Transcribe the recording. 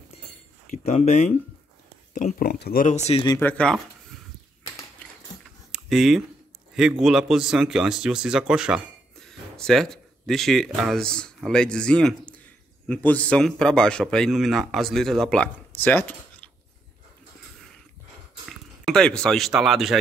Aqui também. Então pronto, agora vocês vêm pra cá e regula a posição aqui, ó, antes de vocês acochar, certo? Deixe a LEDzinha em posição para baixo, ó, para iluminar as letras da placa, certo? Então tá aí, pessoal, instalado já.